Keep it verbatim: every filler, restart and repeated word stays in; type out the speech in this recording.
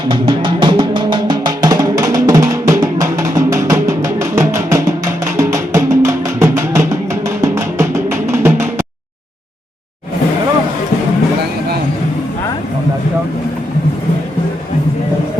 (no speech)